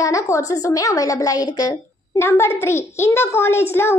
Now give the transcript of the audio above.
கோர்சஸுமே அவைலபிளாக இருக்குது. நம்பர் 3, இந்த காலேஜில்.